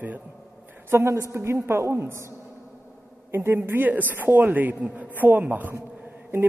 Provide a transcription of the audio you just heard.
Werden, sondern es beginnt bei uns, indem wir es vorleben, vormachen, indem